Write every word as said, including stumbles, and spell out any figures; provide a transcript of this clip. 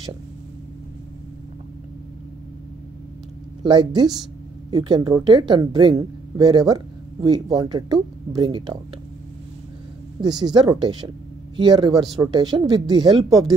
Like this, you can rotate and bring wherever we wanted to bring it out. This is the rotation. Here reverse rotation with the help of this.